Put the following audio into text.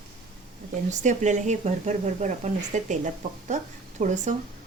ते नुसते आपल्याला हे भरभर भरभर आपण नुसते तेलात फक्त थोडंसं.